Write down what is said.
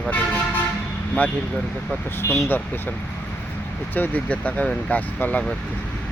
মাটির ঘর যে কত সুন্দর পেছন, চৌদিক দিয়ে তাকাবেন গাছপালা ভর্তি।